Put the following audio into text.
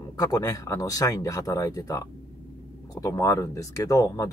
過去ね、社員で働いてたこともあるんですけど、まあ、